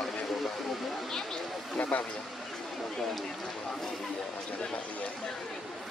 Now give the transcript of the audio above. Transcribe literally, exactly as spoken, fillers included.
Nak babi ya? Babi ya, jadi babi ya.